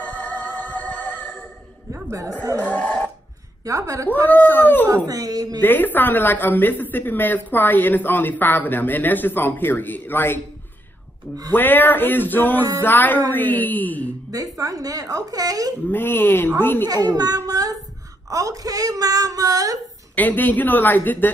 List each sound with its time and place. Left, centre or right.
0.0 s music: centre
2.0 s speech: right
2.6 s a sound: centre
3.6 s a woman's voice: right
4.1 s a woman's voice: left
5.0 s a woman's voice: right
5.6 s a woman's voice: left
11.5 s a woman's voice: left
14.3 s a woman's voice: right
15.9 s a woman's voice: left
16.8 s a woman's voice: right
20.2 s a woman's voice: left